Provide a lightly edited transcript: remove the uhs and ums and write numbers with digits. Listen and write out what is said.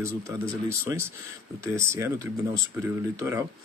Resultado das eleições no TSE, no Tribunal Superior Eleitoral.